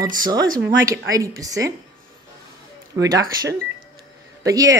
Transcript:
Mod size, and we'll make it 80% reduction. But yeah,